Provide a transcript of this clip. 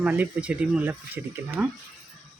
மல்லிகைப்பூ செடி, முல்லைப்பூ செடிக்கெல்லாம்.